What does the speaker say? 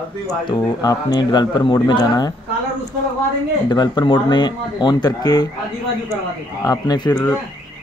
तो आपने developer mode में जाना है। डेवलपर मोड में ऑन करके आपने फिर।